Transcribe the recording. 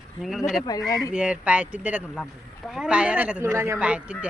ഞങ്ങൾ ഇന്നലെ പരിപാടി പയറ്റിന്റെ നുള്ളാൻ പോകും. പയറല്ല, പയറ്റിന്റെ.